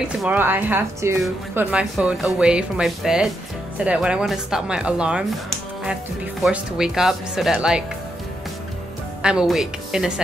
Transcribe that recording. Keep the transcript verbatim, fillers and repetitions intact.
Tomorrow I have to put my phone away from my bed so that when I want to start my alarm, I have to be forced to wake up so that like I'm awake in a sense.